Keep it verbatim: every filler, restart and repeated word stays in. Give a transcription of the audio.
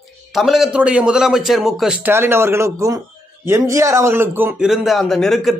தமிழகத்தினுடைய முதலமைச்சர் மு க ஸ்டாலின் அவர்களுக்கும் எம்ஜிஆர் அவர்களுக்கும் இருந்த அந்த நெருக்க.